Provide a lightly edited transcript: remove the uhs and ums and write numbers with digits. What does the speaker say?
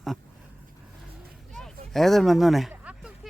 애들만 노네.